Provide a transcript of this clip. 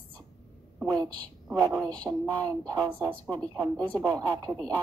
Which Revelation 9 tells us will become visible after the